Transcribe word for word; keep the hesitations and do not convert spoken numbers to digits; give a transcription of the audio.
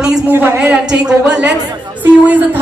Please move ahead and take over. Let's see who is the.